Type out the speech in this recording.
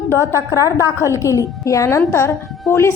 तक्रार दाखल केली. यानंतर पोलीस.